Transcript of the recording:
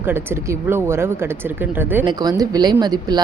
கிடச்சிருக்கு, இவ்வளோ உறவு கிடச்சிருக்குன்றது எனக்கு வந்து விலை மதிப்பில்லாத.